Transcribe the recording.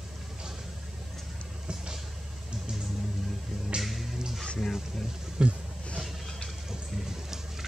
ស្ងាត់ទៅ។